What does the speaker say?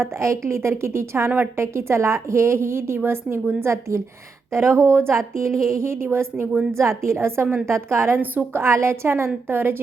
ऐकली तर किती छान वाटतं की चला हेही दिवस निघून जातील. तर हो जातील, हेही दिवस निघून जातील असं म्हणतात. कारण सुख आल्याच्या नंतर.